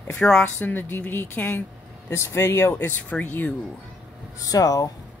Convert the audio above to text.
If you're Austin the DVD King, this video is for you. So,